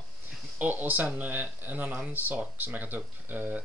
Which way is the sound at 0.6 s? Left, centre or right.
Right.